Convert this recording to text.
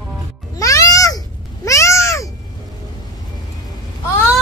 Ma! Ma! Oh!